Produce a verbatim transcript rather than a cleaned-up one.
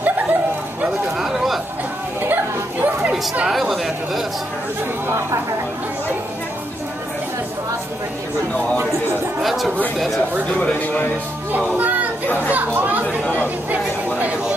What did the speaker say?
Am I looking hot or what? I'm gonna be styling after this. She wouldn't know how to get it. That's her birthday. That's her birthday. Do it anyways. So when I get home.